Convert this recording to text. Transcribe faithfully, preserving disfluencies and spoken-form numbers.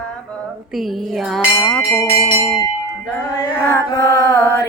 ભક્તિ આપો, દયા.